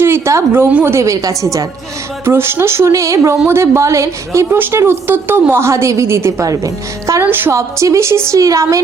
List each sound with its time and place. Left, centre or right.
0.0 s a woman's voice: right
2.2 s a woman's voice: right
4.5 s a woman's voice: right
7.2 s speech: right
7.5 s a woman's voice: right